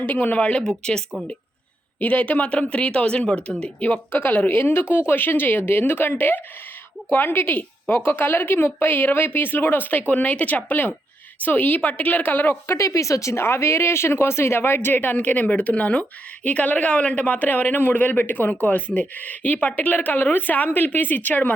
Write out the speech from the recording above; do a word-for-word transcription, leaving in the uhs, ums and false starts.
ఉన్న వాళ్ళే బుక్ చేసుకోండి. ఇదైతే మాత్రం త్రీ థౌజండ్ పడుతుంది ఈ ఒక్క కలరు. ఎందుకు క్వశ్చన్ చేయొద్దు, ఎందుకంటే క్వాంటిటీ ఒక్క కలర్కి ముప్పై ఇరవై పీసులు కూడా వస్తాయి, కొన్ని అయితే చెప్పలేము. సో ఈ పర్టికులర్ కలర్ ఒక్కటే పీస్ వచ్చింది. ఆ వేరియేషన్ కోసం ఇది అవాయిడ్ చేయడానికే నేను పెడుతున్నాను. ఈ కలర్ కావాలంటే మాత్రం ఎవరైనా మూడు వేలు పెట్టి కొనుక్కోవాల్సిందే. ఈ particular colour sample piece ఇచ్చాడు.